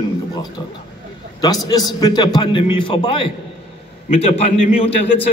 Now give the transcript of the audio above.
Gebracht hat. Das ist mit der Pandemie vorbei. Mit der Pandemie und der Rezession.